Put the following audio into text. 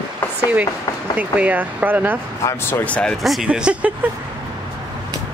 See, I think we brought enough. I'm so excited to see this.